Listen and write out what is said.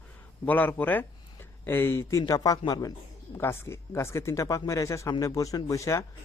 বলার পরে এই তিনটা পাক মারবেন গাছকে। গাছকে তিনটা পাক মেরে এসে সামনে বসবেন, বসে।